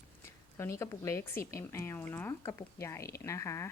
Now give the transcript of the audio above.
ตัวนี้กระปุกเล็ก 10 ml เนาะกระปุกใหญ่นะคะ